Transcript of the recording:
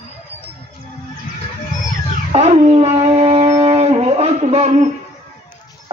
Allahu Akbar.